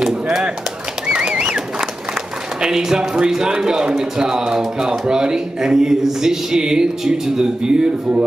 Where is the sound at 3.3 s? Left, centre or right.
Centre.